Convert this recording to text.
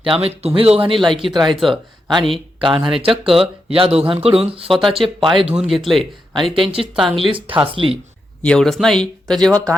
त्यामुळे तुम्ही दोघांनी लायकीत राहायचं. आणि कान्हाने चक्क या दोघांकडून स्वतःचे पाय धुवून घेतले आणि त्यांची चांगलीच ठासली. एवढंच नाही तर जेव्हा